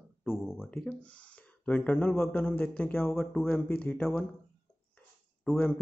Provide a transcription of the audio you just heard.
2 होगा, ठीक है। तो internal work done हम देखते हैं क्या होगा, 2 MP theta 1, 2 MP।